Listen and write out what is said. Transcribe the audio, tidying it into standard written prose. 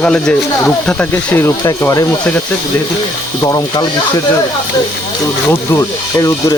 কালে যে রূপটা থাকে সেই রূপটা একেবারে মুছে গেছে, যেহেতু গরমকাল, গ্রীষ্মের যে রোদ্দুর, এই রোদ্দুরে।